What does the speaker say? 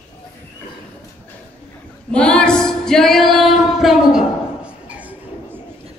Mars Jayalah Pramuka.